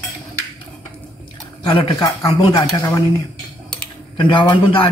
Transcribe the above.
Kalau dekat kampung tak ada kawan ini. Cendawan pun tak.